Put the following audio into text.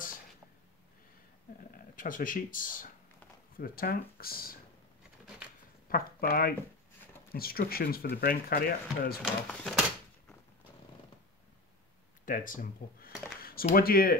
Transfer sheets for the tanks, packed by instructions for the Bren carrier as well. Dead simple. So what do you